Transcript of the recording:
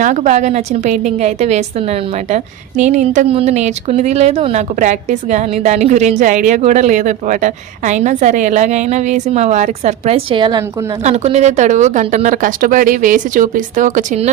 నాకు బాగా నచ్చిన పెయింటింగ్ అయితే వేస్తున్నాను అనమాట. నేను ఇంతకు ముందు నేర్చుకునేది లేదు, నాకు ప్రాక్టీస్ కానీ దాని గురించి ఐడియా కూడా లేదనమాట. అయినా సరే ఎలాగైనా వేసి మా వారికి సర్ప్రైజ్ చేయాలనుకున్నాను. అనుకునేదే తడువు గంటన్నర కష్టపడి వేసి చూపిస్తే ఒక చిన్న